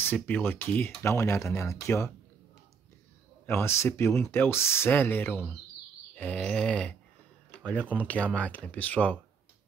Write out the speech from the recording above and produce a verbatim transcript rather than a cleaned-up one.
C P U aqui, dá uma olhada nela aqui, ó. É uma C P U Intel Celeron. É, olha como que é a máquina, pessoal.